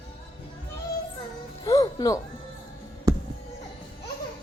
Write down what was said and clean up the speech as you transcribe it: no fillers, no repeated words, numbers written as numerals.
No.